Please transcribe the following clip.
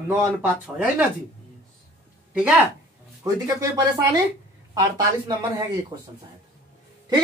9:6, यही ना जी? ठीक है, कोई दिक्कत कोई परेशानी? 48 नंबर है ये क्वेश्चन शायद। ठीक।